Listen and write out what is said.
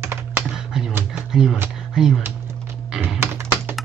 I need one. I need one. I need one.